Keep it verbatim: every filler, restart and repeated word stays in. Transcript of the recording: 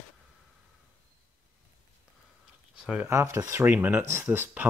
So after three minutes, this pump